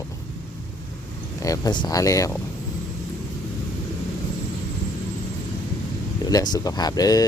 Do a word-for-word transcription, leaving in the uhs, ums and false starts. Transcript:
ใกล้ออกพรรษาแล้ว ดูแลสุขภาพเด้อ